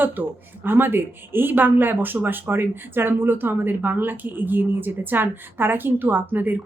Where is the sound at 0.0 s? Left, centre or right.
Right.